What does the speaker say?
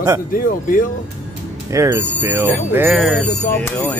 What's the deal, Bill? There's Bill. There's Bill.